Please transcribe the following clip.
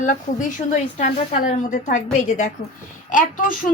খুবই সুন্দর স্ট্যান্ডার্ড কালারের মধ্যে থাকবে। এই যে দেখো, এত সুন্দর।